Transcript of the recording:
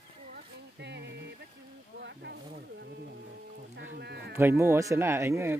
Phơi ꞌmú ꞌsứ ꞌnạ, ꞌéng.